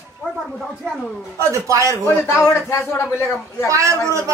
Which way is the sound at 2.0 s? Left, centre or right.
Left.